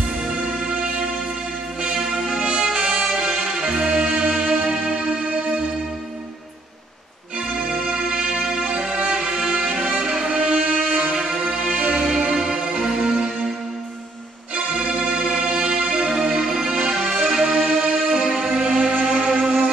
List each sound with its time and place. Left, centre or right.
0.1 s music: centre
7.3 s music: centre
11.1 s music: centre
11.8 s music: centre
14.8 s music: centre